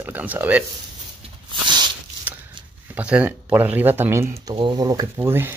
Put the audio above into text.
Se alcanza a ver. Pasé por arriba también todo lo que pude.